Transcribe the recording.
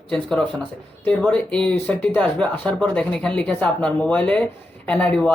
Change করার option আছে। তো এরপরে এই ওয়েবসাইটটিতে আসবে, আসার পর দেখেন এখানে লিখে আছে আপনার মোবাইলে এনআইডি।